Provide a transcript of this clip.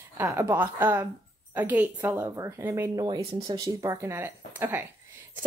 A gate fell over and it made noise, and so she's barking at it. Okay.